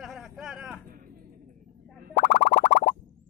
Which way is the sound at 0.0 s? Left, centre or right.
Centre.